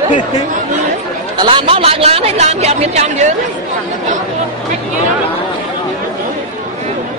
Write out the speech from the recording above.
តែឡានមកឡើងឡានឯងឡានគេអត់មានចាំយើងទេ។